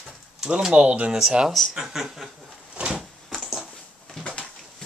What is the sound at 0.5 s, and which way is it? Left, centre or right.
Speech, centre.